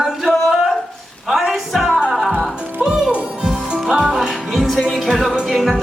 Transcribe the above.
안전 발사! 후! 아, 인생이 갤러그 게임 같다.